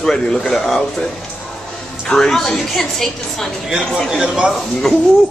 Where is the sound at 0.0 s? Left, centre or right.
Centre.